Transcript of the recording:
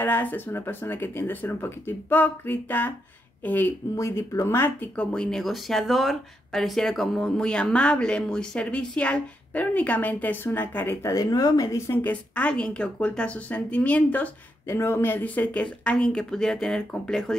Es una persona que tiende a ser un poquito hipócrita, muy diplomático, muy negociador, pareciera como muy amable, muy servicial, pero únicamente es una careta. De nuevo me dicen que es alguien que oculta sus sentimientos. De nuevo me dicen que es alguien que pudiera tener complejo de